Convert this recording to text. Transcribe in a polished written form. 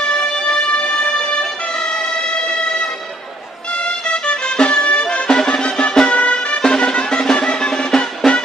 (no speech)